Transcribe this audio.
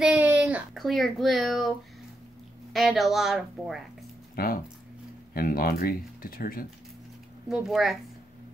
Clear glue, and a lot of borax. Oh, and laundry detergent? Well, borax.